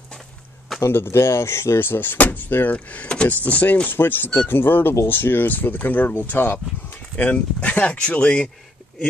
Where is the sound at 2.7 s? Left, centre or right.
Left.